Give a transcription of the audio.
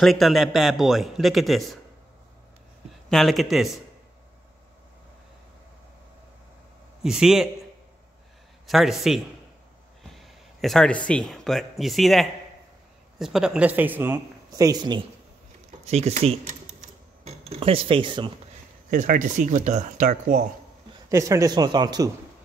Clicked on that bad boy. Look at this. Now look at this. You see it? It's hard to see. It's hard to see, but you see that? Let's put up, let's face me so you can see. Let's face them. It's hard to see with the dark wall. Let's turn this one on too.